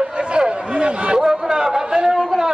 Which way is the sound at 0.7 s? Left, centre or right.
Right.